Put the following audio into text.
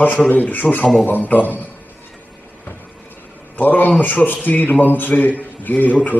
ফসলের সুষম বন্টন। পরম স্বস্তির মন্ত্রে গেয়ে ওঠো।